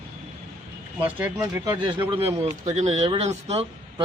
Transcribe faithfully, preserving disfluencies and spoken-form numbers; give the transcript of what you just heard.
మా statement record చేసినప్పుడు మేము తగిన ఎవిడెన్స్తో.